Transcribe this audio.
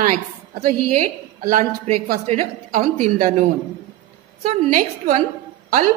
Snacks ಅಥವಾ he ate lunch, breakfast ಅವನು ತಿಂದನು. So next one.